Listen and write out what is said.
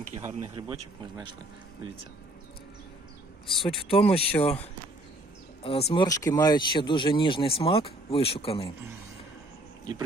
Який гарний грибочок ми знайшли. Дивіться. Суть в тому, що зморшки мають ще дуже ніжний смак, вишуканий. І